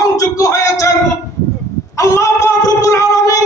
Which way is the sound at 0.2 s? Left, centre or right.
Left.